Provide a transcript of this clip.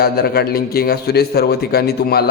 आधार card linking असू दे, सर्व ठिकाणी तुम्हाला.